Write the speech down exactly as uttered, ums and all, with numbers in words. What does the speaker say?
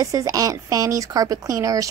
This is Aunt Fanny's carpet cleaner.